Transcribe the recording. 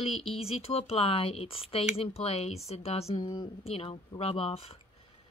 Really easy to apply, it stays in place, it doesn't, you know, rub off.